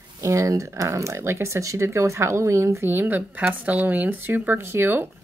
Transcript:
And like I said, she did go with Halloween theme, the Pasteloween, super cute.